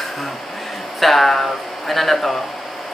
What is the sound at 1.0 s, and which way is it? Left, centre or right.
Speech, centre.